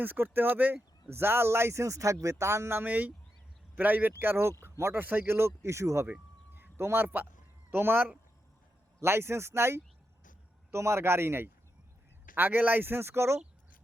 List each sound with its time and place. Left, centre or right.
0.0 s speech: right
2.4 s speech: right
2.8 s speech: right
4.9 s speech: right
6.5 s a sound: right
7.7 s speech: right
12.4 s speech: right